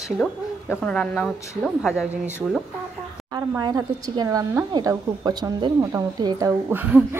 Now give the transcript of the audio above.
ছিল যখন রান্না হচ্ছিল ভাজা জিনিসগুলো। আর মায়ের হাতের চিকেন রান্না এটাও খুব পছন্দের, মোটামুটি এটাও।